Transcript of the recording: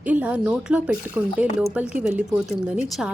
ఇలా నోట్లో పెట్టుకుంటే లోపలికి వెళ్ళిపోతుందని.